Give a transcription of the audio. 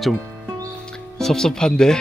좀 섭섭한데.